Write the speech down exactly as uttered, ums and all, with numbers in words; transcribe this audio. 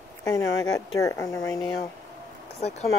I know I got dirt under my nail 'cause I come out.